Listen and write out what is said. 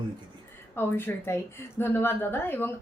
অবশ্যই তাই। ধন্যবাদ দাদা। এবং